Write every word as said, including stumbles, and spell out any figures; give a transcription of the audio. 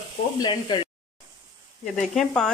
को ब्लेंड कर। ये देखें पाँच।